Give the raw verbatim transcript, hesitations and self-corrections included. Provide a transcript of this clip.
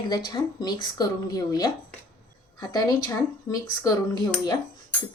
एकदा छान मिक्स करून घेऊया. हाताने छान मिक्स करून घेऊया.